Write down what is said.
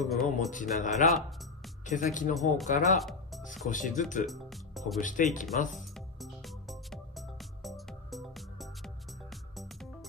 部分を持ちながら毛先の方から少しずつほぐしていきます。